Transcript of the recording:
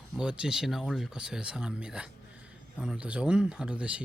멋진 신화 올릴 것으로 예상합니다. 오늘도 좋은 하루 되시기.